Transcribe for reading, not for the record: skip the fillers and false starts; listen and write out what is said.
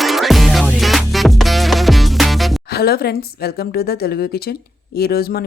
Hello friends, welcome to the Telugu kitchen. ఈరోజు మనం